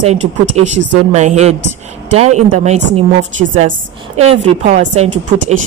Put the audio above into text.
Assigned to put ashes on my head, die in the mighty name of Jesus. Every power assigned to put ashes.